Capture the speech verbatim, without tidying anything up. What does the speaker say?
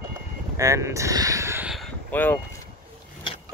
And, well,